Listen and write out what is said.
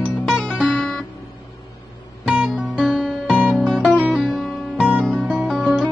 (no speech)